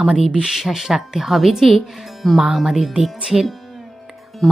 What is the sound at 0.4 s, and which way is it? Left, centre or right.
Speech, centre.